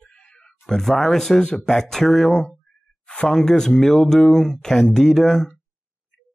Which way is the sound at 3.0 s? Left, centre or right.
Left.